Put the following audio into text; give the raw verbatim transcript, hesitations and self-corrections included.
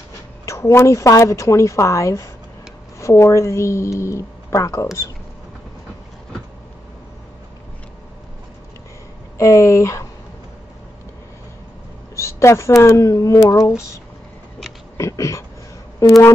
twenty-five of twenty-five for the Broncos. A Stefan Morals, one.